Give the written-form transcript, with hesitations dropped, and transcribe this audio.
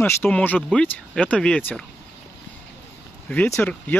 Что может быть, это ветер. Ветер.